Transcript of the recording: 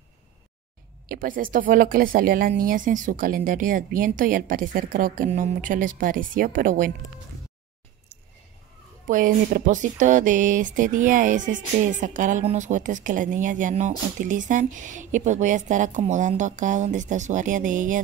Y pues esto fue lo que le salió a las niñas en su calendario de Adviento y al parecer creo que no mucho les pareció, pero bueno. Pues mi propósito de este día es sacar algunos juguetes que las niñas ya no utilizan y pues voy a estar acomodando acá donde está su área de ella.